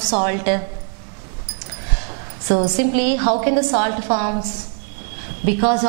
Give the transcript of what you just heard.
Salt. So simply, how can the salt forms? Because